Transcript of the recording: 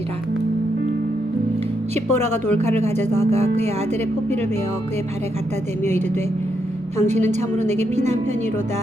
십보라가 돌칼을 가져다가 그의 아들의 포피를 베어 그의 발에 갖다 대며 이르되 당신은 참으로 내게 피난 편이로다.